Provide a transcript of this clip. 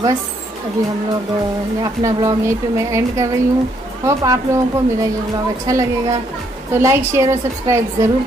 बस अभी हम लोग अपना ब्लॉग यहीं पे मैं एंड कर रही हूँ। होप आप लोगों को मेरा ये ब्लॉग अच्छा लगेगा, तो लाइक शेयर और सब्सक्राइब ज़रूर।